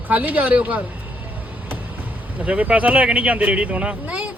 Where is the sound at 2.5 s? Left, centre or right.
Right.